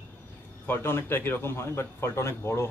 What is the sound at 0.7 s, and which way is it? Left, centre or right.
Speech, left.